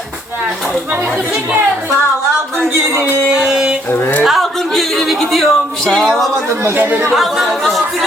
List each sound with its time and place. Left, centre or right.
3.3 s music: centre
4.2 s speech: centre
6.7 s speech: right
7.1 s speech: centre